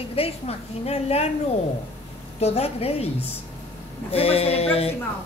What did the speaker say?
Grace Magina Lano. Toda Grace. Nos vemos en el próximo.